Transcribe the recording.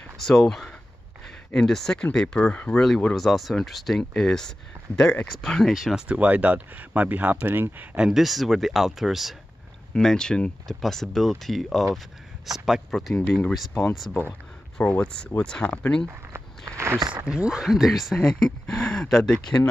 So in the second paper, really what was also interesting is their explanation as to why that might be happening. And this is where the authors mention the possibility of spike protein being responsible for what's happening. They're saying that they